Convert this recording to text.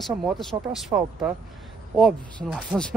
Essa moto é só para asfalto, tá? Óbvio, você não vai fazer